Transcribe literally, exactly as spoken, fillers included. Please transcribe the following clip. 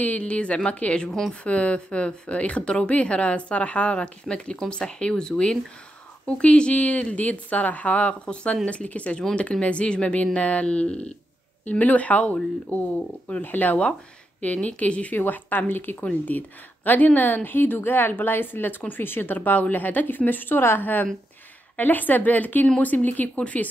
اللي زعما كيعجبهم في, في, في يخضروا به. راه الصراحة راه كيف ما قلت لكم صحي وزوين وكيجي لذيذ الصراحة، خصوصا الناس اللي كتعجبهم داك المزيج ما بين الملوحه والحلاوه، يعني كيجي فيه واحد الطعم اللي كيكون لذيذ. غادي نحيدو كاع البلايص اللي تكون فيه شي ضربه ولا هذا. كيف ما شفتوا راه على حساب كاين الموسم اللي كيكون فيه.